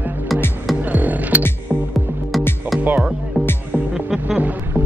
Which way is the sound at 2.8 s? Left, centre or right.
Right.